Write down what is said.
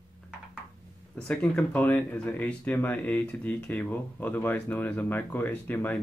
The second component is an HDMI A to D cable, otherwise known as a micro HDMI